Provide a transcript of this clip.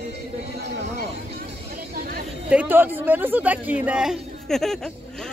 Tem todos menos o daqui, né?